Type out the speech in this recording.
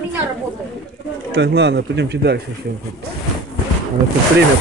Так, ладно, пойдемте дальше еще. Надо хоть время.